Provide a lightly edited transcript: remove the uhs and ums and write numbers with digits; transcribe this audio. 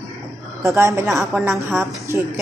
Gagamit lang ako ng half chicken.